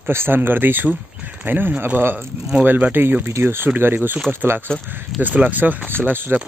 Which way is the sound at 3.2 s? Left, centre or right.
Right.